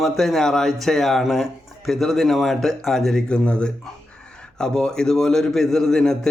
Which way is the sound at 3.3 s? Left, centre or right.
Centre.